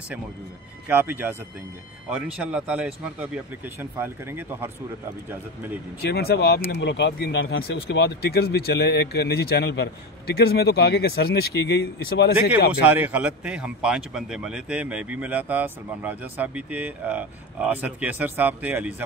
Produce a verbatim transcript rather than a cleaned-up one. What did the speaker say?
से मौजूद है कि आप इजाज़त देंगे और इंशाअल्लाह ताला इस मरतबा अभी एप्लीकेशन फाइल करेंगे तो हर सूरत अब इजाज़त मिलेगी। चेयरमैन साहब, आपने मुलाकात की इमरान खान से, उसके बाद टिकर्स भी चले एक निजी चैनल पर, टिकर्स में तो कहा गया कि सरजनिश की गई, इस हवाले से देखिए वो सारे गलत थे। हम पांच बंदे मिले थे, मैं भी मिला था, सलमान राजा साहब भी थे, असद कैसर साहब थे, अलीजा।